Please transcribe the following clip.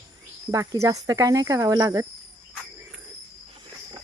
बाकी जास्त काय नाही करावं लागत.